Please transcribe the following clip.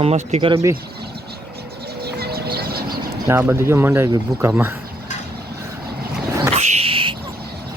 મસ્તી કરે બે. આ બધી જો મંડાઈ ગઈ ભૂકામાં.